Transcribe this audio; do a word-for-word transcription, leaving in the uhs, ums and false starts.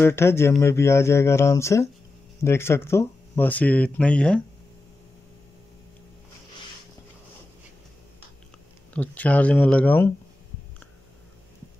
Wait है, जेब में भी आ जाएगा आराम से, देख सकते हो। बस ये इतना ही है। तो चार्ज में लगाऊं।